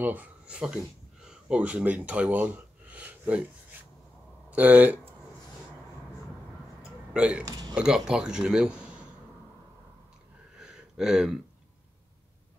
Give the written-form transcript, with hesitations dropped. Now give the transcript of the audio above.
Off. Fucking obviously made in Taiwan. Right. Right, I got a package in the mail.